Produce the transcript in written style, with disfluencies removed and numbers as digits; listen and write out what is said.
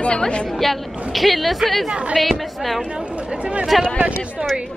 Yeah, Kaylissa is famous now. Tell them about your story.